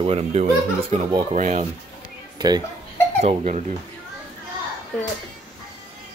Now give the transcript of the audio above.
What I'm doing, I'm just gonna walk around. Okay, that's all we're gonna do.